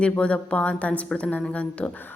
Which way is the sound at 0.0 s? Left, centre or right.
Left.